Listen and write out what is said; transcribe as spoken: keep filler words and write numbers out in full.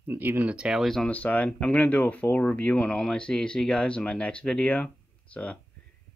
Even the tallies on the side. I'm gonna do a full review on all my C A C guys in my next video. So.